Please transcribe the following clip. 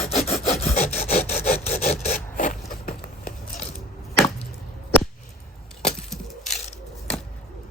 (no speech)